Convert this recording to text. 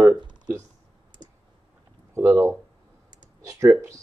Just little strips.